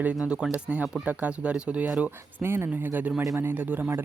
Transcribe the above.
ನೊಂದುಕೊಂಡ ಸ್ನೇಹ. ಪುಟ್ಟಕ್ಕ ಸುಧಾರಿಸೋದು ಯಾರು? ಸ್ನೇಹನನ್ನು ಹೇಗಾದರೂ ಮಾಡಿ ಮನೆಯಿಂದ ದೂರ ಮಾಡಲು.